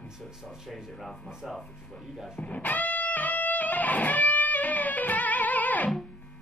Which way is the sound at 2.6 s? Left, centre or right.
Left.